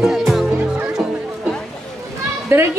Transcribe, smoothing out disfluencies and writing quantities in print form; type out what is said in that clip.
Дорогие